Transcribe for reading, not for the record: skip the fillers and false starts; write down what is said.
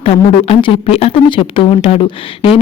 తమ్ముడు అని చెప్పి అతను చెప్తూ ఉంటాడు. నేను.